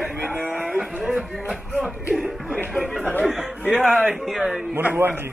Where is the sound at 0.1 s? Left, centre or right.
Right.